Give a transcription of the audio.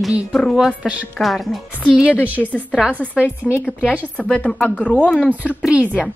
Просто шикарный. Следующая сестра со своей семейкой прячется в этом огромном сюрпризе.